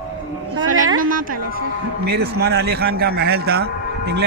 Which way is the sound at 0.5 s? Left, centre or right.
Right.